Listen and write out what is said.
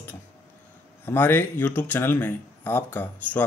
हमारे YouTube channel में आपका स्वागत।